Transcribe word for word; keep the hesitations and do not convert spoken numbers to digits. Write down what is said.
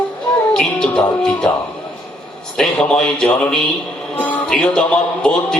কিন্তু তার পিতা, স্নেহময়ী জননী, প্রিয়তমা পত্নী।